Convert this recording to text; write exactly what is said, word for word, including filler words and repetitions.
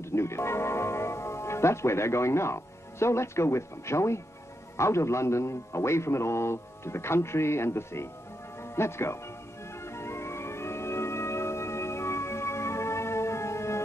Nudist. That's where they're going now. So let's go with them, shall we? Out of London, away from it all, to the country and the sea. Let's go.